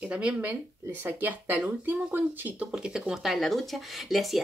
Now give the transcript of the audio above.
Que también ven, le saqué hasta el último conchito, porque este como estaba en la ducha, le hacía.